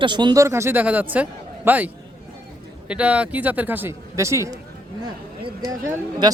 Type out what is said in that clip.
একটা সুন্দর খাসি দেখা যাচ্ছে। ভাই, এটা কি জাতের খাসি? দেশি?